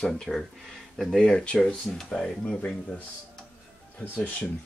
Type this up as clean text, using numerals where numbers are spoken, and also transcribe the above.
Center, and they are chosen by moving this position.